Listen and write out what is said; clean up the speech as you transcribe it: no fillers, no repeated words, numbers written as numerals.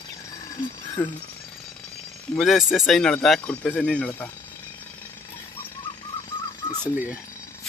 मुझे इससे सही लड़ता है, खुरपे से नहीं लड़ता, इसलिए।